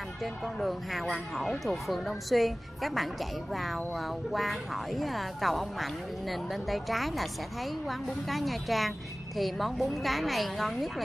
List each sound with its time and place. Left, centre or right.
0.2 s speech: centre